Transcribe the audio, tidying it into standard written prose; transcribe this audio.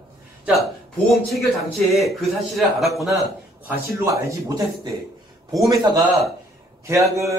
자, 보험 체결 당시에 그 사실을 알았거나 과실로 알지 못했을 때 보험회사가 계약을